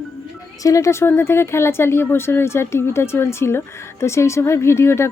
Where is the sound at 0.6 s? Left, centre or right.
Left.